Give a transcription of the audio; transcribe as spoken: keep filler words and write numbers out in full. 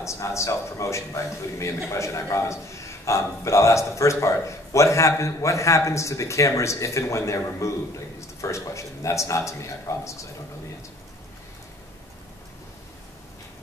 It's not self-promotion by including me in the question, I promise. Um, but I'll ask the first part. What happen, what happens to the cameras if and when they're removed? Is the first question. And that's not to me, I promise, because I don't know the answer.